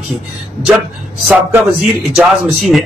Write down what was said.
जब साबका वजीर एजाज मसीह ने।